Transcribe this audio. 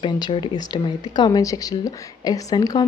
పెంచడం ఇష్టమైతే కామెంట్ సెక్షన్లో ఎస్ అని కామెంట్.